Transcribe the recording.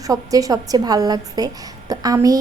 সবচেয়ে সবচেয়ে ভালো লাগছে। তো আমি।